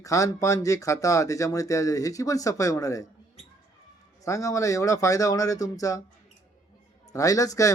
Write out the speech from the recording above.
खानपान जे खाता त्याच्यामुळे त्या ह्याची पण सफाई होणार आहे. सांगा मला, एवढा फायदा होणार आहे तुमचा, राहिलंच काय?